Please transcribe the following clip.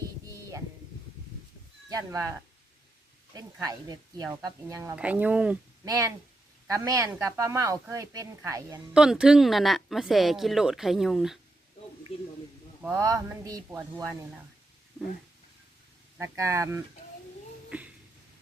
ดีอัน ยันว่า เป็นไข่แบบเกี่ยวกับอีหยังเรา ไข่ยุง แม่นกับแม่นกับป้าเมาเคยเป็นไข่อัน ต้นทึ่งนั่นนะมาแส่กินโหลดไข่ยุงนะ บ่มันดีปวดหัวนี่แล้ว อืม แล้วก็